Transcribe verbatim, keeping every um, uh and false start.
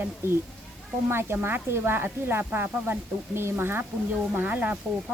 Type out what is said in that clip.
นติพมมาจะมาเทวาอภิลาภาพวันตุเมมหาปุญโญมหาลาโภภ